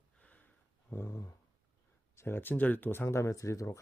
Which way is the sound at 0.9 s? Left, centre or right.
Left.